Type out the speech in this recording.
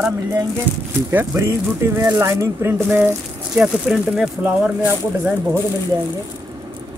मिल जाएंगे। ठीक है। बारीक बूटी में, लाइनिंग प्रिंट में, चेक प्रिंट में, फ्लावर में आपको डिज़ाइन बहुत मिल जाएंगे।